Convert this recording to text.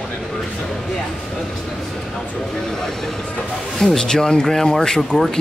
I think it was John Graham, Arshile Gorky,